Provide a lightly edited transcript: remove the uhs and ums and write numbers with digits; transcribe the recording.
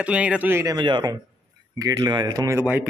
तू यहीं रह, तू यहीं रह, मैं जा रहा हूँ। गेट लगा देता हूँ, नहीं तो भाई।